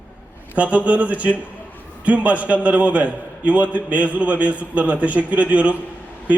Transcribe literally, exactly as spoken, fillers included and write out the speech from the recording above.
Katıldığınız için tüm başkanlarıma ve İmam Hatip mezunu ve mensuplarına teşekkür ediyorum.